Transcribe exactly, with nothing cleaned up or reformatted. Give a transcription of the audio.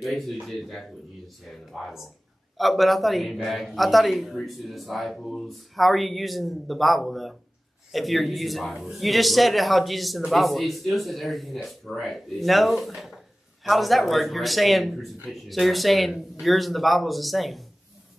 Basically did exactly what Jesus said in the Bible. Uh, but I thought he. Came back, I thought he- preached to the disciples. How are you using the Bible though? If you're using, Use the Bible. you just said how Jesus in the Bible. It's, it still says everything that's correct. It's No, how does that work? You're saying so. You're saying yours in the Bible is the same.